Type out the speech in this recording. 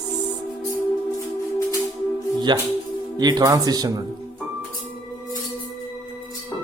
ಯಾ, ಈ ಟ್ರಾನ್ಸಿಷನ್ ನೋಡಿ.